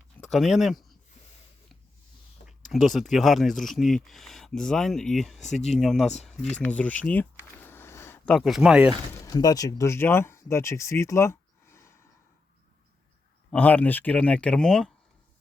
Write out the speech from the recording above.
Тканини. Досить таки гарний, зручний дизайн, і сидіння у нас дійсно зручні. Також має датчик дождя, датчик світла, гарне шкіряне кермо.